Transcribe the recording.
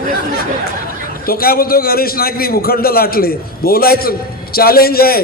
तो काय बोलतो, गणेश नाईकनी भूखंड लाटले. बोलायचं चॅलेंज आहे.